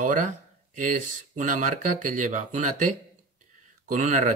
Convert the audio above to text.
Ahora es una marca que lleva una T con una rayita.